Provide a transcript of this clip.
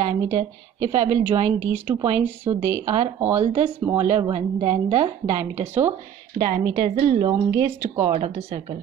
Diameter, if I will join these 2 points, so they are all the smaller one than the diameter. So diameter is the longest chord of the circle.